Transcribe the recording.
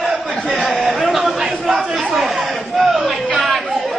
I don't know what it is, Oh my God.